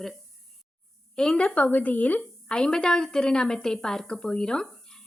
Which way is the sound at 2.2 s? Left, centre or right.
Centre.